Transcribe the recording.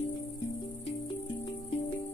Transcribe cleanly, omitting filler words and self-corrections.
(no speech)